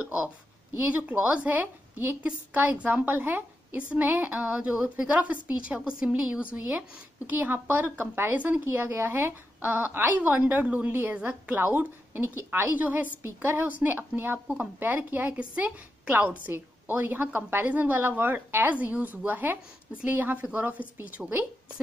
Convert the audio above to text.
Of. ये जो clause है ये किसका एग्जाम्पल है? इसमें जो figure of speech है वो सिमिली यूज हुई है, क्योंकि यहाँ पर कंपैरिजन किया गया है। I wandered lonely as a cloud, यानी कि आई जो है स्पीकर है उसने अपने आप को कंपेयर किया है किससे? क्लाउड से, और यहाँ कंपैरिजन वाला word as use हुआ है, इसलिए यहाँ figure of speech हो गई।